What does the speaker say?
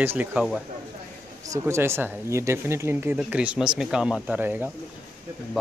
लिखा हुआ है। इससे कुछ ऐसा है, ये डेफिनेटली इनके इधर क्रिसमस में काम आता रहेगा।